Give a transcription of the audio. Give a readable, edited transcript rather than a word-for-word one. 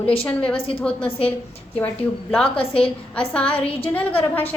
Ovulation व्यवस्थित होत नसेल किंवा ट्यूब ब्लॉक असेल, असा रिजनल गर्भाशय.